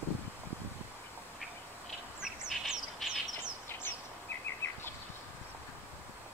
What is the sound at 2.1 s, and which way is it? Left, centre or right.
Bird, centre.